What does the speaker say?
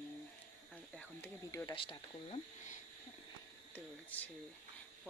আর এখন থেকে ভিডিওটা স্টার্ট করলাম। তো হচ্ছে।